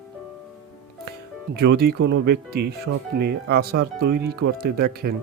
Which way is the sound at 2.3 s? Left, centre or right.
Right.